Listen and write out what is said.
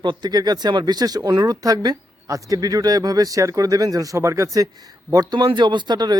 প্রত্যেকের কাছে আমার বিশেষ অনুরোধ থাকবে, আজকের ভিডিওটা এভাবে শেয়ার করে দেবেন যেন সবার কাছে বর্তমান যে অবস্থাটা রয়েছে।